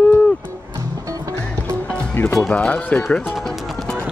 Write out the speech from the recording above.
Beautiful vibes. Hey, Chris.